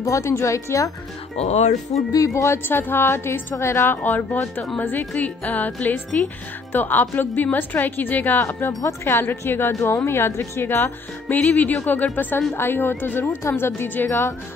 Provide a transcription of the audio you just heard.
बहुत इंजॉय किया और फूड भी बहुत अच्छा था, टेस्ट वगैरह, और बहुत मज़े की प्लेस थी। तो आप लोग भी मस्ट ट्राई कीजिएगा। अपना बहुत ख्याल रखिएगा, दुआओं में याद रखिएगा। मेरी वीडियो को अगर पसंद आई हो तो ज़रूर थम्स अप दीजिएगा।